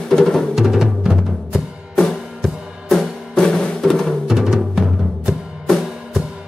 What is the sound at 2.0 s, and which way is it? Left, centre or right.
Music, centre.